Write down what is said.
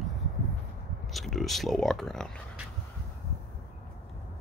Just gonna do a slow walk around.